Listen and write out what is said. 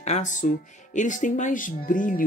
aço, eles têm mais brilho.